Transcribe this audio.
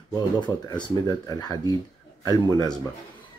وإضافة أسمدة الحديد المناسبة.